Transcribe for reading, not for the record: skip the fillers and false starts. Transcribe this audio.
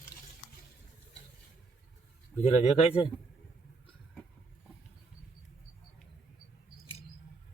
ગુજરાત દેખાય છે.